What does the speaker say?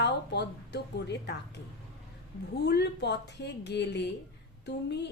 পদ্ম করে তাকে। ভুল পথে গেলে তুমি।